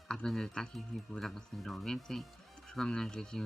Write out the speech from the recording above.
A będę takich filmików dla Was nagrywał więcej. Przypomnę, że jeśli